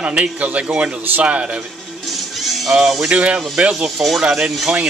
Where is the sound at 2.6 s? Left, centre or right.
Centre.